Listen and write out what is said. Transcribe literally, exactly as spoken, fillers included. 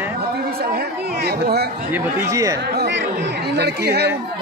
भतीजी सब है, ये वो है, ये भतीजी है, ये लड़की है।